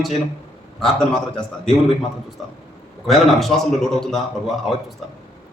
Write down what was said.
చేయను, ప్రార్థన మాత్రం చేస్తాను, దేవుని వైపు మాత్రం చూస్తాను. ఒకవేళ నా విశ్వాసంలో లోటు అవుతుందా ప్రభువా, ఆ వైపు చూస్తాను.